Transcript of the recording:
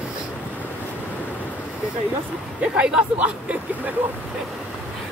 Que caiga su que me golpee.